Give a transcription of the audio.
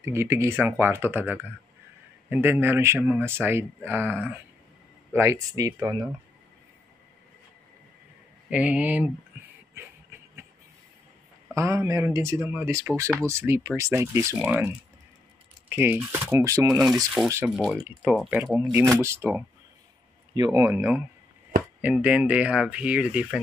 Tigi-tigisang kwarto talaga. And then meron siyang mga side lights dito, no? And meron din silang mga disposable slippers like this one. Okay, kung gusto mo ng disposable, ito. Pero kung hindi mo gusto, yun, no? And then they have here the different